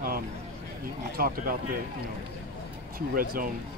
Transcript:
You talked about the two red zone